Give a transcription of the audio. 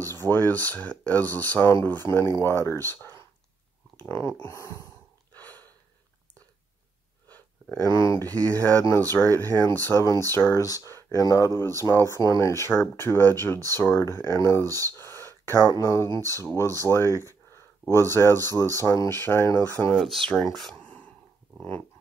voice as the sound of many waters. Oh. And he had in his right hand seven stars, and out of his mouth went a sharp two-edged sword, and his countenance was as the sun shineth in its strength.